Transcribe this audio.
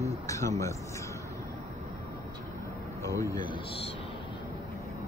Cometh. Oh yes.